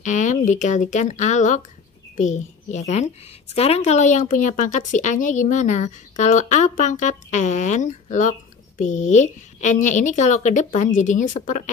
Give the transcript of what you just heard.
M dikalikan A log B, ya kan? Sekarang kalau yang punya pangkat si A-nya gimana? Kalau A pangkat N log B, N-nya ini kalau ke depan jadinya seper